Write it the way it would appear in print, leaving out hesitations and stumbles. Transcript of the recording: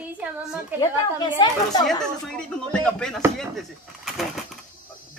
Dice a mamá que le va a cambiar. Pero siéntese, suegrito, no tenga pena, siéntese.